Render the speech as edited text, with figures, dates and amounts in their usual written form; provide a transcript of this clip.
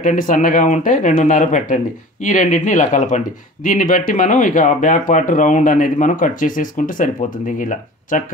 పెట్టండి, సన్నగా ఉంటే 2.5 పెట్టండి. ఈ రెండింటిని ఇలా కలపండి. దీన్ని బట్టి మనం ఇక back part round అనేది మనం కట్ చేసేసుకుంటే సరిపోతుంది. ఇలా చక్కగా.